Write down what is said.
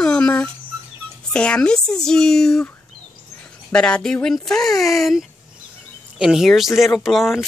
Mama. Say I misses you. But I doing fine. And here's little blonde.